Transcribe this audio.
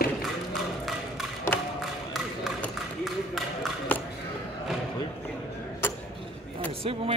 Clear. All right, Superman.